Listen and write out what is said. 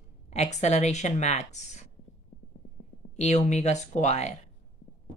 Acceleration max, A omega square.